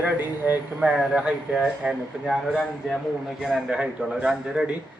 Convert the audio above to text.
അടിക്ക് മേലെ ഹൈറ്റ് ആയിരുന്നു. ഇപ്പം ഞാനൊരു 5'3" എൻ്റെ ഹൈറ്റ് ഉള്ളത്. ഒരു 5.5 അടി.